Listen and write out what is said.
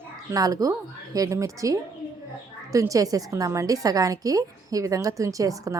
4 ఎండుమిర్చి తుంచేసేసుకుందామండి. సగానికి ఈ విధంగా తుంచేసుకుందాం.